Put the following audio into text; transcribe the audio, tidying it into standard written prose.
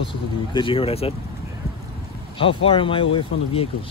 Did you hear what I said? How far am I away from the vehicles?